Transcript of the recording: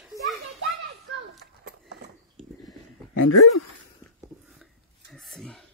Andrew? Let's see.